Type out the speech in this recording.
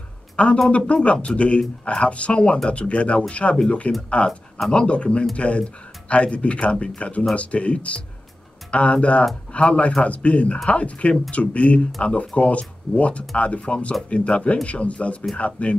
And on the program today, I have someone that together we shall be looking at an undocumented IDP camp in Kaduna State and how life has been, how it came to be, and of course, what are the forms of interventions that's been happening.